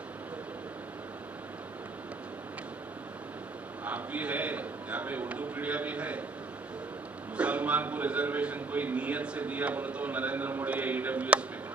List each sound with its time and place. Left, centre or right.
3.8 s a man's voice: centre
7.3 s a man's voice: centre